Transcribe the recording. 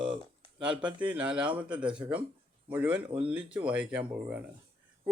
44-ാമത്തെ ദശകം മുഴുവൻ ഒന്നിച്ച് വായിക്കാൻ പോവുകയാണ്.